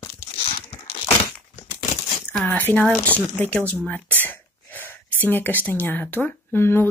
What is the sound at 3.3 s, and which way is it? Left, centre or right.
Speech, left.